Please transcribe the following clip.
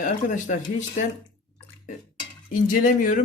Arkadaşlar hiçten incelemiyorum.